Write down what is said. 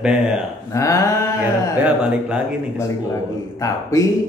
Bale. Nah, Gareth Bale balik lagi nih ke balik Spurs. Lagi. Tapi